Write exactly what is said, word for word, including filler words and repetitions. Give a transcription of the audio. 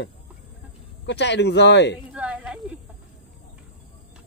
Có chạy đừng rời. Đừng rời là gì?